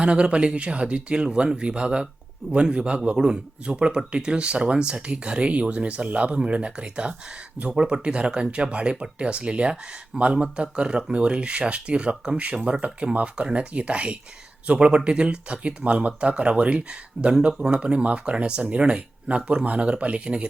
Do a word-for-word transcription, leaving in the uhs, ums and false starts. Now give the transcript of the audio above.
महानगरपालिकेच्या हद्दीतील वन विभागा वन विभाग वगळून झोपडपट्टीतील सर्वांसाठी घरे योजनेचा लाभ मिळण्याकरिता झोपडपट्टीधारकांच्या भाडेपट्टे असलेल्या मालमत्ता कर रकमेवरील शास्ती रक्कम शंभर टक्के माफ करण्यात येत आहे. झोपडपट्टीतील थकीत मालमत्ता करावरील दंड पूर्णपणे माफ करण्याचा निर्णय नागपूर महानगरपालिकेने घेतला.